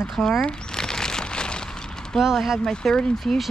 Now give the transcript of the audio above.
The car. Well, I had my third infusion.